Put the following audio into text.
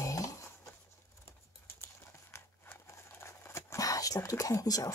Ich glaube, die kann ich nicht auf.